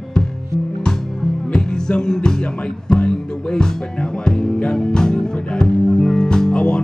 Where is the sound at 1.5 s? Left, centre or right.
Centre.